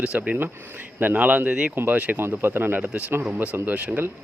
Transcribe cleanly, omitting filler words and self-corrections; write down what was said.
அப்படின்னா இந்த 4ஆம் தேதியே கும்பாபிஷேகம் வந்து பார்த்தோன்னா நடந்துச்சுன்னா ரொம்ப சந்தோஷங்கள்.